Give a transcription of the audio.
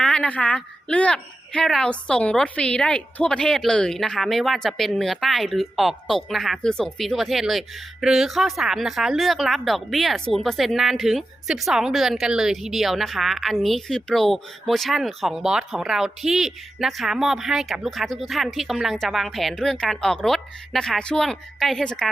นะคะ เลือกให้เราส่งรถฟรีได้ทั่วประเทศเลยนะคะ ไม่ว่าจะเป็นเหนือใต้หรือออกตกนะคะ คือส่งฟรีทั่วประเทศเลย หรือข้อ 3 นะคะ เลือกรับดอกเบี้ย 0%นานถึง 12 เดือนกันเลยทีเดียวนะคะ อันนี้คือโปรโมชั่นของบอสของเราที่นะคะ มอบให้กับลูกค้าทุกๆท่านที่กำลังจะวางแผนเรื่องการออกรถนะคะ ช่วงใกล้เทศกาล